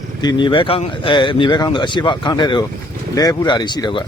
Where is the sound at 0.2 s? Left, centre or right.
Centre.